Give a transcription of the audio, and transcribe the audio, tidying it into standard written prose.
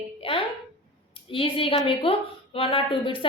ఈజీగా మీకు 1 or 2 bits.